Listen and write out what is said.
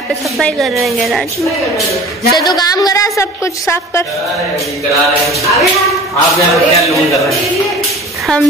सफाई कर रहे हैं गैराज में। तो काम करा, सब कुछ साफ कर। आप यहाँ क्या लोन कर रहे हैं? हम।